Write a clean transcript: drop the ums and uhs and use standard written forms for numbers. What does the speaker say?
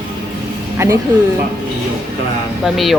อันนี้คือ บะหมี่หยกกลาง บะหมี่หยก